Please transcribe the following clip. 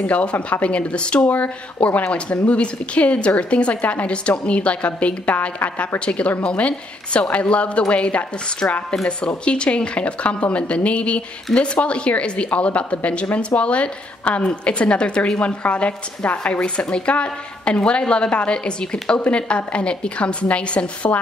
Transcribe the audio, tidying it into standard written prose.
And go if I'm popping into the store or when I went to the movies with the kids or things like that, and I just don't need like a big bag at that particular moment. So I love the way that the strap and this little keychain kind of complement the navy. This wallet here is the All About the Benjamins wallet. It's another 31 product that I recently got, and what I love about it is you can open it up and it becomes nice and flat.